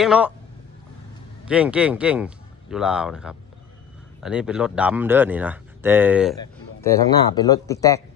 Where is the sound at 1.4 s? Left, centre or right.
Centre.